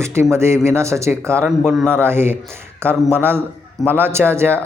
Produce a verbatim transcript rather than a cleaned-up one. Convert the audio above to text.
सृष्टीमध्ये विनाशाचे कारण बनणार आहे. कारण मना मलाच्या ज्या.